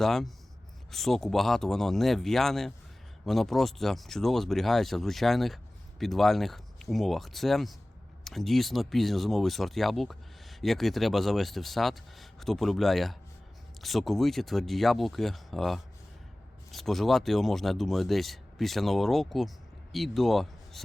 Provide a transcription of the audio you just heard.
Соку багато, воно не в'яне, воно просто чудово зберігається в звичайних підвальних умовах. Це дійсно пізньозимовий сорт яблук, який треба завести в сад. Хто полюбляє соковиті, тверді яблуки, споживати його можна, я думаю, десь після Нового року і до.